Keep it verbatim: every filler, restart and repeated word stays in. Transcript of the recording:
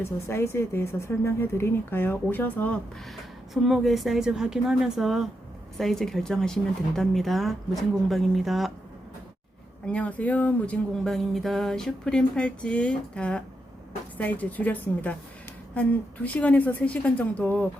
그래서 사이즈에 대해서 설명해 드리니까요. 오셔서 손목의 사이즈 확인하면서 사이즈 결정하시면 된답니다. 무진공방입니다. 안녕하세요. 무진공방입니다. 슈프림 팔찌 다 사이즈 줄였습니다. 한 두 시간에서 세 시간 정도.